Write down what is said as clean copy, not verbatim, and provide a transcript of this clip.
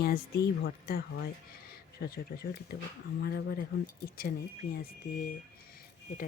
পেঁয়াজ দিয়েই ভর্তা হয় সচরাচর, কিন্তু আমার আবার এখন ইচ্ছা নেই পেঁয়াজ দিয়ে এটা।